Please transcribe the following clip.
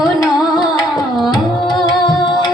নয়।